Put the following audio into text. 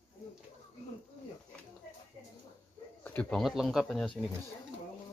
Gede banget, lengkap hanya sini guys.